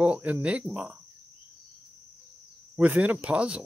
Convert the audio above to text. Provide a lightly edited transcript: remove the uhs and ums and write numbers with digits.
Enigma within a puzzle.